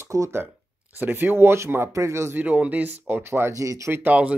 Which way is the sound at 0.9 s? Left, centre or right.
Right.